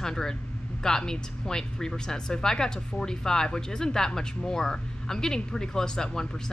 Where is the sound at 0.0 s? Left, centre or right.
Centre.